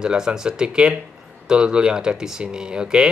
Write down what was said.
Penjelasan sedikit tool-tool yang ada di sini. Oke.